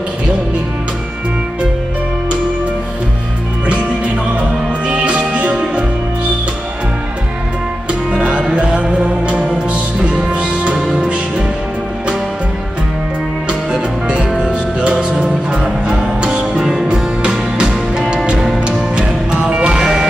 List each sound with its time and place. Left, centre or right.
4.8 s music: right
8.2 s music: right
8.5 s music: right
13.5 s music: right